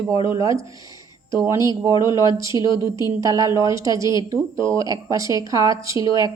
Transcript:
বড় লজ। তো অনেক বড় লজ ছিল, 2-3 তলা লজটা যেহেতু, তো এক পাশে খাওয়াচ্ছিল, এক